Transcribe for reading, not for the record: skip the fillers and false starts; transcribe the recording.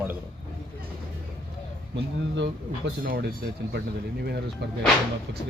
ಮಾಡಿದ್ರು. ಮುಂದಿನ ಉಪಚುನಾವಣೆ ಇದೆ ಚನ್ನಪಟ್ಟಣದಲ್ಲಿ, ನೀವೇನಾದ್ರು ಸ್ಪರ್ಧೆ ನಿಮ್ಮ ಪಕ್ಷದ?